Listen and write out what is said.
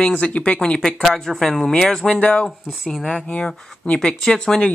Things that you pick when you pick Cogsworth and Lumiere's window. You see that here? When you pick Chip's window,